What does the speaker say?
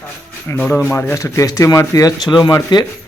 ನೋಡೋದು ಮಾಡಿ ಎಷ್ಟು ಟೇಸ್ಟಿ ಮಾಡ್ತಿ, ಎಷ್ಟು ಚಲೋ ಮಾಡ್ತಿ.